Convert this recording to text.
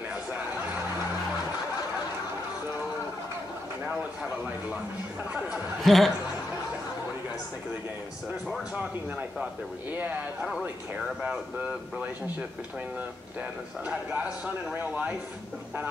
Now, Zach. So now let's have a light lunch. What do you guys think of the game so There's more talking than I thought there would be. Yeah, I don't really care about the relationship between the dad and the son. I've got a son in real life, and